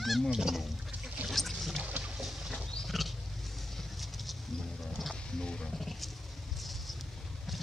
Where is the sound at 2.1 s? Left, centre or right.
Centre.